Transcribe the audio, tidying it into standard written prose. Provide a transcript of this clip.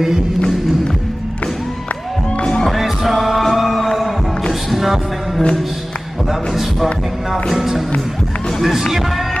When it's all just nothingness, well, that means fucking nothing to me. This.